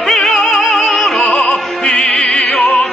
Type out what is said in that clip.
Imploro, io.